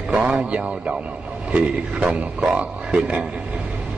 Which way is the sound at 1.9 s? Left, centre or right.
Right.